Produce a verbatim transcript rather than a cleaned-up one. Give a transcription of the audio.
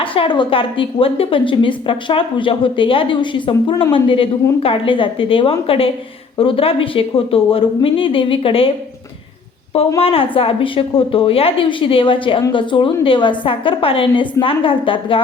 आषाढ व कार्तिक वद्य पंचमीस प्रक्षाळ पूजा होते. या दिवशी संपूर्ण मंदिरे धुवून काढले जाते. देवांकडे रुद्राभिषेक होतो व रुक्मिणी देवीकडे पवमानाचा अभिषेक होतो. या दिवशी देवाचे अंग चोळून देवास साखर पाण्याने स्नान घालतात. गाव.